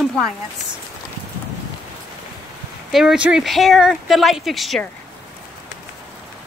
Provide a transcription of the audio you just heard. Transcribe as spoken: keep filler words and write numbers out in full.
Compliance. They were to repair the light fixture.